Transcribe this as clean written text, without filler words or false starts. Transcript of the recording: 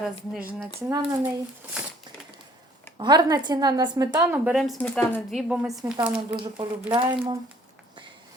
Знижена ціна на неї. Гарна ціна на сметану. Беремо сметану дві, бо ми сметану дуже полюбляємо.